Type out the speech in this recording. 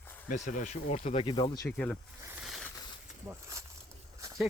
Mesela şu ortadaki dalı çekelim. Bak. Çek.